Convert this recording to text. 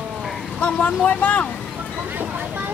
បងមាន់មួយបង។